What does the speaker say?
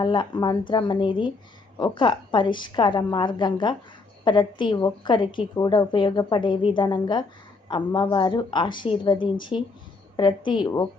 మంత్రం అనేది ఒక పరిష్కార మార్గంగా ప్రతి ఒక్కరికి కూడా ఉపయోగపడే విధానంగా అమ్మవారు ఆశీర్వదించి ప్రతి.